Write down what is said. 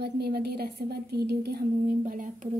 මේ වගේ රසවත් වීඩියෝ එකකින් හමු වෙමින් බලාපොරොත්තු.